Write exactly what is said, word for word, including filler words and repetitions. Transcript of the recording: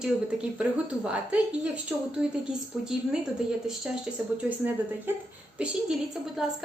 Хотіли би такий приготувати, і якщо готуєте якийсь подібний, додаєте ще щось або щось не додаєте, пишіть, діліться, будь ласка.